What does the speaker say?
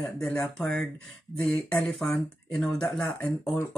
the leopard, the elephant, and all that, and all.